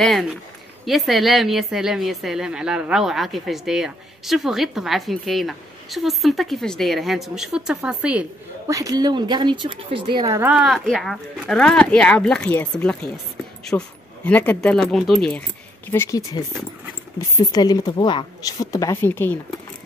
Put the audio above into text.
يا سلام يا سلام يا سلام على الروعة كيفاش دايرة. شوفوا غير الطبعة فين كاينه، شوفوا السمطه كيفاش دايرة، ها أنتم شوفوا التفاصيل، واحد اللون garniture كيفاش دايرة، رائعة رائعة بلا قياس بلا قياس. شوفوا هنا كدار la bandoulière كيفاش كيتهز بالسلسلة اللي مطبوعة، شوفوا الطبعة فين كاينه.